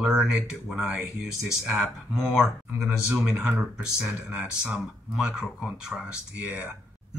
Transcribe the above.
Learn it when I use this app more. I'm gonna zoom in 100% and add some microcontrast. Yeah.